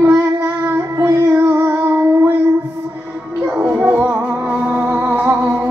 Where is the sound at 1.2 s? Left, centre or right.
Right.